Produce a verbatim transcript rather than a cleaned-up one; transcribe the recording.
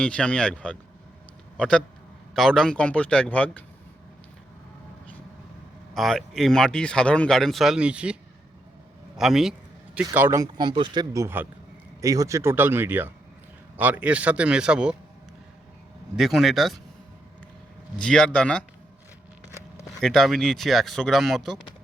নিয়েছি আমি এক ভাগ, অর্থাৎ cow dung compost এক ভাগ। আর এই মাটি সাধারণ গার্ডেন সয়েল নিয়েছি আমি ঠিক কাউডাং কম্পোস্টের দু ভাগ। এই হচ্ছে টোটাল মিডিয়া। আর এর সাথে মেশাবো, দেখুন এটা জিয়ার দানা, এটা আমি নিয়েছি একশো গ্রাম মতো।